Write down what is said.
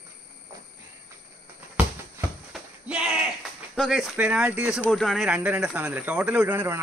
So guys, penalties കൂട്ടുവാണെങ്കിൽ 2-2 സമയത്തില്ല. Total കൂട്ടുവാണെങ്കിൽ.